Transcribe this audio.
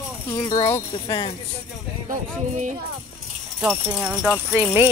He broke the fence. Don't sue me. Don't see him. Don't see me.